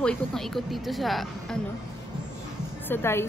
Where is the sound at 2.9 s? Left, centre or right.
Centre.